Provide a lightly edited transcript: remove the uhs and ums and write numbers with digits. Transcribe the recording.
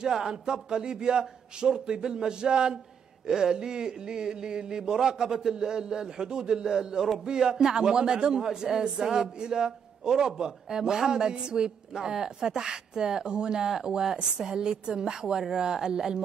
أن تبقى ليبيا شرطي بالمجان لمراقبة الحدود الأوروبية. نعم، وما دمت سيد إلى أوروبا. محمد سويب، نعم. فتحت هنا واستهليت محور.